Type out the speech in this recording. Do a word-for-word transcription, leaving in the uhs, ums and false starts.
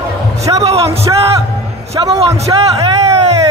Shaba Wangsha, Shaba Wangsha, hey!